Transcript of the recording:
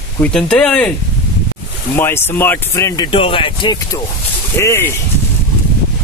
کوئی تنتے آئے؟ My smart friend dog attack تو۔ Hey.